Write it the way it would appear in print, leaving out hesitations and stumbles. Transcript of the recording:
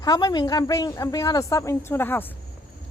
How many can bring all the stuff into the house?